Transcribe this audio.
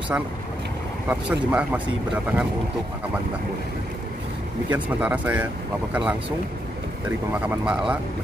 Ratusan jemaah masih berdatangan untuk pemakaman Mbah Mun. Demikian sementara saya melaporkan langsung dari pemakaman Ma'la.